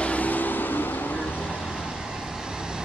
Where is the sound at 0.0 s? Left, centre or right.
Left.